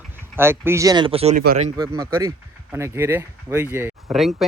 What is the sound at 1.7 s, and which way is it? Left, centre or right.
Speech, centre.